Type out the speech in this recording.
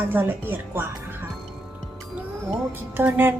จะละเอียดกว่านะคะ โอ้ glitter แน่น